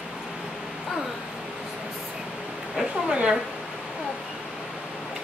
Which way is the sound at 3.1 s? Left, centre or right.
Right.